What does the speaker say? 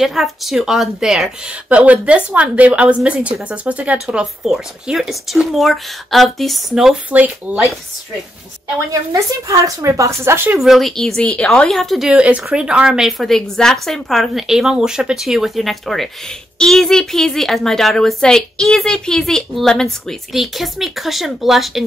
Did have two on there, but with this one, I was missing two because I was supposed to get a total of four. So here is two more of the Snowflake Lightstrings. And when you're missing products from your box, it's actually really easy. All you have to do is create an RMA for the exact same product, and Avon will ship it to you with your next order. Easy peasy, as my daughter would say, easy peasy lemon squeezy. The Kiss Me Cushion Blush in